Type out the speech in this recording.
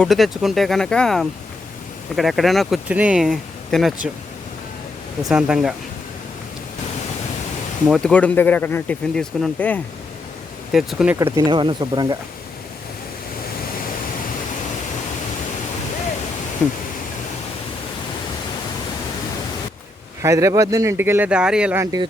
Food తెచ్చుకుంటే కనుక ఇక్కడ ఎక్కడైనా కూర్చుని తినచ్చు ప్రశాంతంగా. మోతుగూడెం దగ్గర ఎక్కడైనా టిఫిన్ తీసుకుని ఉంటే తెచ్చుకుని ఇక్కడ తినేవాడిని శుభ్రంగా. హైదరాబాద్ నుండి ఇంటికి వెళ్ళే దారి ఇలాంటివి.